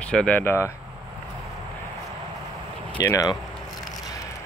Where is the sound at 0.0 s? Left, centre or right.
Centre.